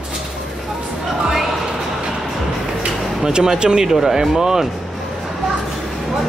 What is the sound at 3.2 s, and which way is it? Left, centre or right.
Speech, centre.